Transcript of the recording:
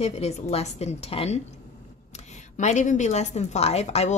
It is less than 10. Might even be less than 5. I will